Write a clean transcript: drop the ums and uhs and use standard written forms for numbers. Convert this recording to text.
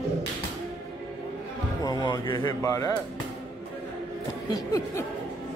I wouldn't want to get hit by that.